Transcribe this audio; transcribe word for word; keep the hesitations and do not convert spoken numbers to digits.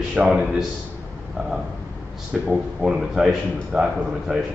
Shown in this uh, stippled ornamentation, the dark ornamentation.